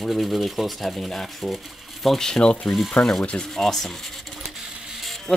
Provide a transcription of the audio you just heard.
Really, really close to having an actual functional 3D printer, which is awesome.